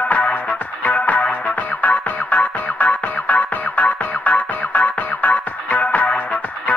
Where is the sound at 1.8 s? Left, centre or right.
Left.